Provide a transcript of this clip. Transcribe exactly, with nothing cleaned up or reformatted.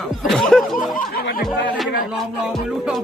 มาถึงบ้านเลยใช่ไหมลองลองไม่รู้ลอง